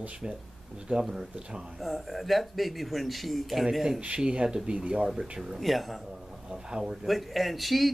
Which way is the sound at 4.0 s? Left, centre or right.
Centre.